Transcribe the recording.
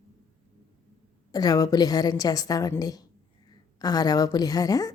రవ పులిహారం చేస్తామండి. ఆ రవ పులిహార.